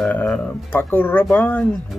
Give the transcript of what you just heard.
Paco Rabanne.